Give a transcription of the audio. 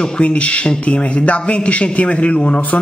o 15 cm, da 20 cm l'uno, sono